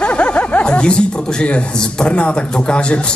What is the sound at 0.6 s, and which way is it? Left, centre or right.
Speech, centre.